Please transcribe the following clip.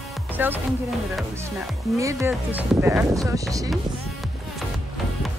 Zelfs één keer in de roos. Nou, midden tussen de bergen zoals je ziet.